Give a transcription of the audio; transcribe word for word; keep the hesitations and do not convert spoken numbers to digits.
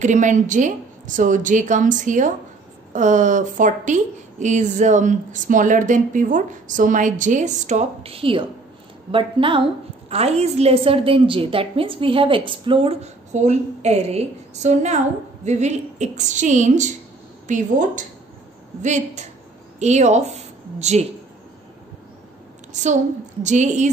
Increment j. So j comes here, uh, forty is um, smaller than pivot, so my j stopped here. But now I is lesser than j, that means we have explored whole array. So now we will exchange pivot with a of j. So j is